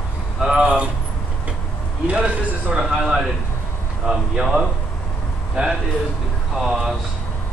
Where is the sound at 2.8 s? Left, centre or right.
Centre.